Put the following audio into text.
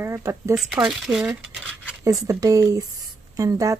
But this part here is the base, and that